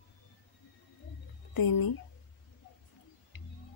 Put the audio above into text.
Seperti ini.